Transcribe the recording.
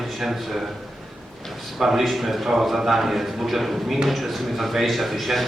Tysięcy wsparliśmy to zadanie z budżetu gminy, czyli w sumie za 20 tysięcy.